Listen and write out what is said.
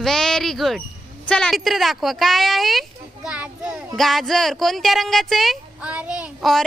Very good. चला, चित्र दाखवा, काय आहे? गाजर. गाजर कोणत्या रंगाचे? ऑरेंज.